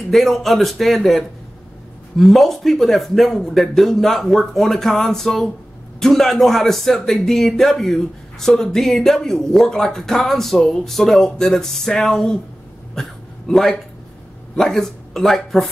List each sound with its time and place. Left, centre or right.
0.1 s speech: centre